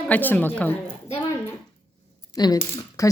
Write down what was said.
Açın bakalım. Devam mı? Evet.